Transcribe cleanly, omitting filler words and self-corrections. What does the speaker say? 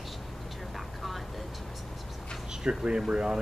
To turn back on the tumor suppressor cells. Strictly embryonic.